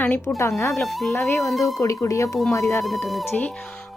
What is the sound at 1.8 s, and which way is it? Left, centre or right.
Speech, left.